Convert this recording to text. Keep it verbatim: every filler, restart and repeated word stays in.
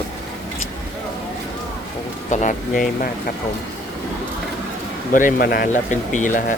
โอ้ตลาดใหญ่มากครับผม ไม่ได้มานานแล้วเป็นปีแล้วฮะ